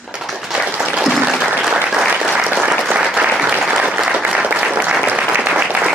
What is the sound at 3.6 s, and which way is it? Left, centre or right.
Applause, centre.